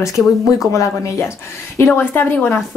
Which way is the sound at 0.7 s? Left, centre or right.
Left.